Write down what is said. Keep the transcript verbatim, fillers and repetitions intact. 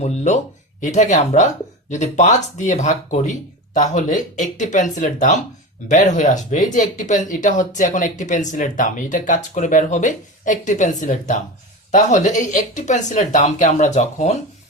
মূল্য, এটাকে আমরা যদি পাঁচ দিয়ে ভাগ করি, তাহলে একটি পেন্সিলের দাম বের হয়ে আসবে। এই যে একটি পেন, এটা হচ্ছে এখন একটি পেন্সিলের দাম। এটা কাজ করে বের হবে একটি পেন্সিলের দাম। তাহলে এই একটি পেন্সিলের দামকে আমরা যখন